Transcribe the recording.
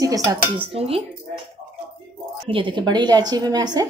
इसी के साथ पीस दूंगी। ये देखिए बड़ी इलायची भी मैं इसे।